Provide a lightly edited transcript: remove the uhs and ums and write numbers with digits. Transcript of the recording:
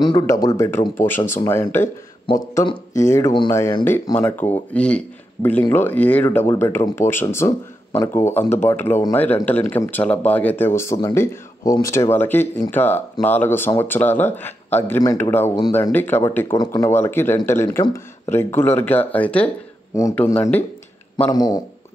2 double bedroom portions ఉన్నాయంటే మొత్తం 7 ఉన్నాయండి. మనకు ఈ బిల్డింగ్లో 7 double bedroom portions మనకు అందుబాటులో ఉన్నాయి. రెంటల్ ఇన్కమ్ చాలా బాగా అయితే వస్తుందండి. హోమ్ స్టే వాళ్ళకి ఇంకా 4 సంవత్సరాల అగ్రిమెంట్ కూడా ఉందండి. కాబట్టి కొనుక్కున్న వాళ్ళకి రెంటల్ ఇన్కమ్ రెగ్యులర్గా అయితే ఉంటుందండి. మనము